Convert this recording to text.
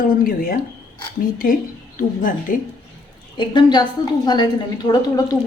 तळून घेऊया. मी इथे तूप घालते. एकदम जास्त तूप घालायचं नाही, मी थोडं थोडं तूप.